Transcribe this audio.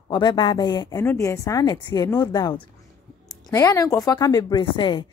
Ɔbɛba abɛyɛ. Ɛno deɛ saa na ɛteɛ, no doubt. Na yɛn na nkurɔfoɔ ka bebree sɛ.